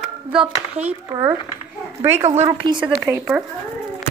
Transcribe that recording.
The paper, break a little piece of the paper.